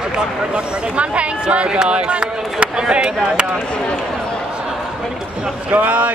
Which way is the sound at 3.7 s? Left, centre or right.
Left.